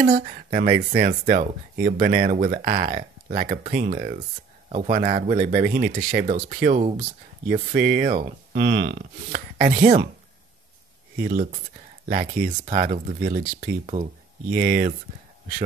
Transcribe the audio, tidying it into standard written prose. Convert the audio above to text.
That makes sense though. He a banana with an eye, like a penis. A one-eyed Willie, baby. He need to shave those pubes. You feel? And him, he looks like he's part of the village people. Yes. I'm sure.